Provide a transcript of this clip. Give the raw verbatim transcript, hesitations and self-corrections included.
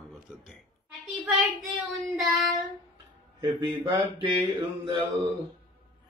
Happy birthday, Undal. Happy birthday, Undal.